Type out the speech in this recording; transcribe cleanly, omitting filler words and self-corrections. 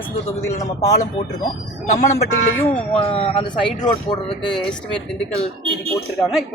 தொகுதியில் நம்ம பாலம் போட்டிருக்கோம். தம்மனம்பட்டியிலையும் அந்த சைடு ரோட் போடுறதுக்கு எஸ்டிமேட் திண்டுக்கல் இது போட்டிருக்காங்க. இப்போ.